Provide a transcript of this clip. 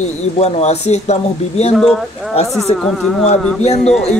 Y bueno, así estamos viviendo, así se continúa viviendo.